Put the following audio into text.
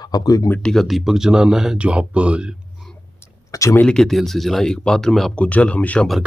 आपको एक मिट्टी का दीपक जलाना है जो आप चमेली के तेल से जलाएं। एक पात्र में आपको जल हमेशा भर।